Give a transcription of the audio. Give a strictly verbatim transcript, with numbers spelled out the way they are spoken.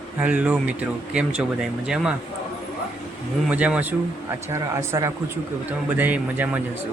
Hello મિત્રો, કેમ છો બધા? મજામાં? હું મજામાં છું. આશા આશા રાખું છું કે તમે બધા મજામાં જ હશો.